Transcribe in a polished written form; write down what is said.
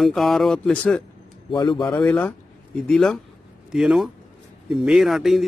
අලංකාරවත් ලෙස වලු බර වෙලා ඉදිලා තියෙනවා. ඉතින් මේ රටේ.